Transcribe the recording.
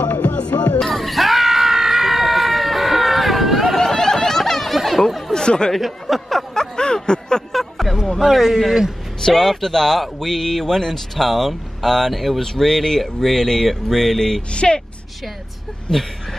Oh, sorry. Hi. So after that, we went into town and it was really, really, really shit. Shit.